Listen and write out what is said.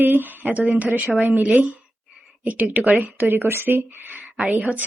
এতদিন ধরে সবাই মিলেই একটু একটু করে তৈরি করছি। আর এই হচ্ছে।